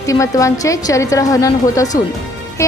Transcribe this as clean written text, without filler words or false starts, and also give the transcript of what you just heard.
व्यक्तिमत्वांचे चरित्रहनन होत असून हे